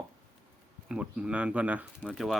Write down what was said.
หมดนะเพื่อนนะเราจะว่า